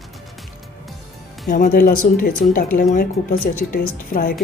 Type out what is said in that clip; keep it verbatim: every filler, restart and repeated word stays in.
यामध्ये लसूण ठेचून टाकल्यामुळे खूपच याची टेस्ट फ्राय.